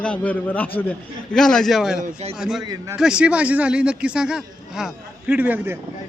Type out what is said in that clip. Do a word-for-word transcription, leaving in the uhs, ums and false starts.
बरं बरं, असू द्या, घाला जेवायला. आणि कशी भाजी झाली नक्की सांगा, हा फीडबॅक द्या.